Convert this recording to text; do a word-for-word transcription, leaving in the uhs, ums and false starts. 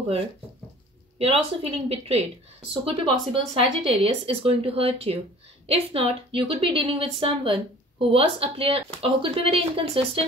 You're also feeling betrayed. So could be possible Sagittarius is going to hurt you. If not, you could be dealing with someone who was a player or who could be very inconsistent.